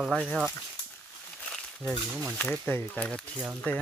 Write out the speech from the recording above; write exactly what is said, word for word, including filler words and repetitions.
Lấy theo giờ mình chế tề chạy cái thiệt thế.